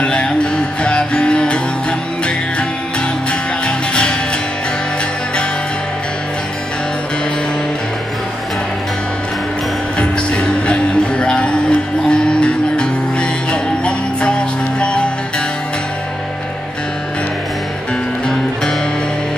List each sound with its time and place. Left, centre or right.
0.0 s music: centre
9.9 s music: centre